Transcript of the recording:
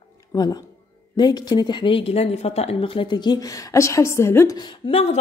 Voilà. Dagi kan a tiḥdayin i yellan i faṭa lmeqlat-agi, acḥal sehlent. Ma d.